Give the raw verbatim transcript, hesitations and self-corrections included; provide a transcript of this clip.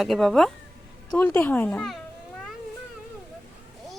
লাগে বাবা, তুলতে হয় না।